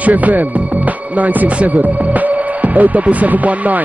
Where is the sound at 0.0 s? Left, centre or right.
Right.